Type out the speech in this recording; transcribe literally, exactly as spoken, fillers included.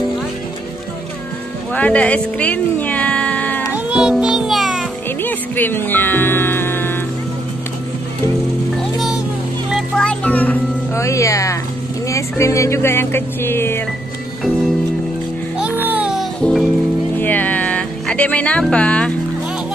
Wah, ada es krimnya. Ini dia. Ini es krimnya. Ini ini bola. Oh iya, ini es krimnya juga yang kecil. Ini. Iya. Adek main apa?